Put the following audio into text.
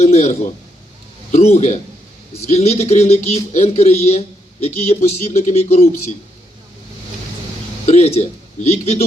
Енерго. Друге. Звільнити керівників НКРЕ, які є посібниками корупції. Третє. Ліквідувати.